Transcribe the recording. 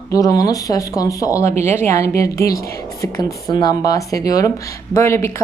Durumunuz söz konusu olabilir. Yani bir dil sıkıntısından bahsediyorum. Böyle bir